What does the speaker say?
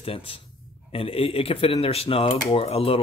And it can fit in there snug or a little.